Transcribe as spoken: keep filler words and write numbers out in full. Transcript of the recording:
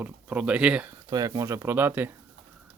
Продає, хто як може продати.